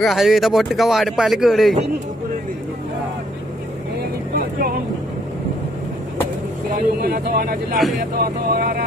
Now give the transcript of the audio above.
Ayo, taboh kawan depan lega ni.